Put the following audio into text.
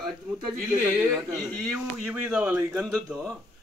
ಇಲ್ಲಿ ಇವು ಇದಾವಲ್ಲ ಈ ಗಂಧದ್ದು.